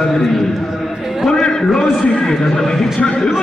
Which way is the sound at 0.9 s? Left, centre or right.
Centre.